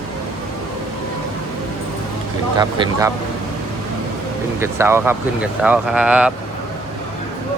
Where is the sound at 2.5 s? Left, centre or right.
Centre.